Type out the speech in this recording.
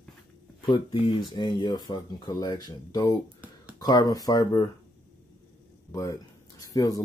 Put these in your fucking collection. Dope carbon fiber, but it feels a